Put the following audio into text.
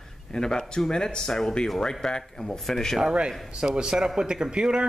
In about 2 minutes, I will be right back and we'll finish it up. All right, so we're set up with the computer.